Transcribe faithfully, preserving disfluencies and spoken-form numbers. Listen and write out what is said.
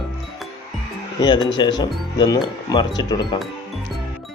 ഇനി അതിന് ശേഷം ഇതൊന്ന് മറിച്ചിട്ട് കൊടുക്കാം.